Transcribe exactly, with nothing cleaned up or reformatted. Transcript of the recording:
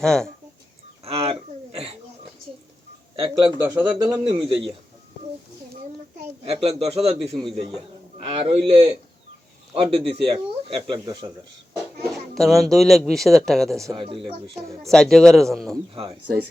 হ্যাঁ। আর এক লাখ দশ হাজার দিলাম নি মুই যাইয়া, এক লাখ দশ হাজার দিছি মুই যাইয়া, আর হইলে অর্ধেক দিছি এক এক লাখ দশ হাজার। তার মানে দুই লাখ বিশ হাজার টাকা দিয়েছে। হ্যাঁ, দুই লাখ বিশ হাজার। চারটে ঘরের জন্য। হ্যাঁ।